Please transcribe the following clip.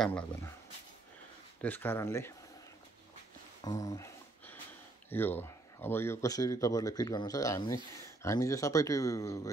काम लाग्दैन। त्यस कारणले यो अब यो कसरी तपाईँहरूले फिट गर्नु छ, हामी चाहिँ सबै त्यो।